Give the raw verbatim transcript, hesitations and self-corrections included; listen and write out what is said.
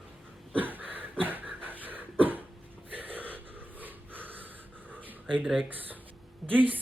Hi, Drex. Jace!